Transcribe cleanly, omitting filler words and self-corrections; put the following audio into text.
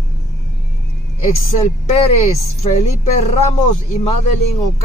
Excel Pérez, Felipe Ramos y Madeline.